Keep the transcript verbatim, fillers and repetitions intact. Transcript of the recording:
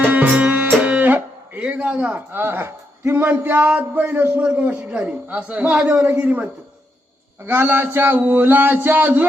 ए दादा, ती म्हणत्यात बैल स्वर्गवासी झाली, असं आहे. महादेवाला गेली म्हणतात. गालाच्या उलाच्या.